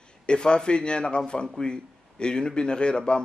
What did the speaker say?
E fafe ɲɛ naxan fan kui, e yunubi naxee rabama.